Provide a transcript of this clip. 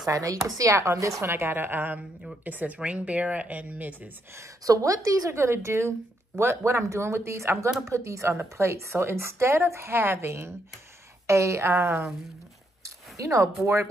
Side. Now you can see on this one I got a, it says Ringbearer and Mrs. So what these are going to do, what I'm doing with these, I'm going to put these on the plate. So instead of having a, you know, a board.